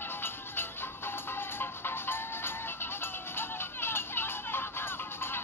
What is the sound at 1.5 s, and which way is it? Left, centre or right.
Music, left.